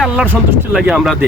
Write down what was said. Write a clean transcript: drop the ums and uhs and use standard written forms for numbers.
আল্লাহর সন্তুষ্টির লাগি আমরা দেই।